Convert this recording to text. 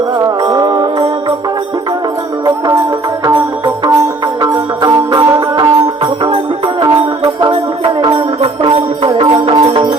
गोपाळाची केळे गाणं, गोपाळाची केळे गाणं, गोपाळाची केळे गाणं, गोपाळाची केळे गाणं, गोपाळाची केळे गाणं, गोपाळाची केळे गाणं.